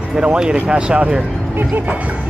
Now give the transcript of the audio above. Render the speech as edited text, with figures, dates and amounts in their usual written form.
They don't want you to cash out here.